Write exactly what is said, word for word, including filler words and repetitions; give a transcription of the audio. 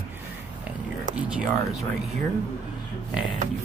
And your E G R is right here, and you